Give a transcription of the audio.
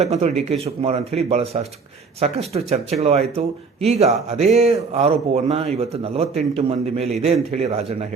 ಡಿ.ಕೆ. ಶಿವಕುಮಾರ್ ಅಂತ ಹೇಳಿ ಬಹಳ ಸಾಕಷ್ಟು ಚರ್ಚೆಗಳು ಆಯಿತು. ಈಗ ಅದೇ ಆರೋಪವನ್ನು ಇವತ್ತು 48 ಮಂದಿ ಮೇಲೆ ಇದೆ ಅಂತ ಹೇಳಿ ರಾಜಣ್ಣ.